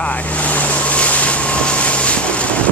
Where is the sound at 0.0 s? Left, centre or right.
Left.